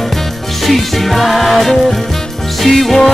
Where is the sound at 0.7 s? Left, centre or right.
Centre.